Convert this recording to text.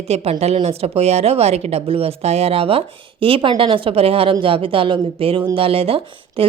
అయితే పంటలు నష్టపోయారో వారికి డబ్బులు వస్తాయా రావా? ఈ పంట నష్టపరిహారం జాబితాలో మీ పేరు ఉందా లేదా?